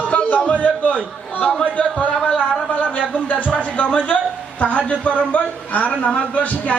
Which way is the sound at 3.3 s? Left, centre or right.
Left.